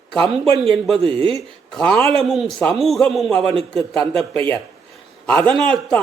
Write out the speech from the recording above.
கம்பன் என்பது காலமும் சமூகமும் அவனுக்கு தந்த பெயர். அதனால்தான்.